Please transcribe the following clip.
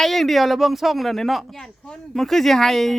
อย่างเดียวแล้วเบิ่งซ่องแล้วนี่เนาะ ย่านคน มันคือสิให้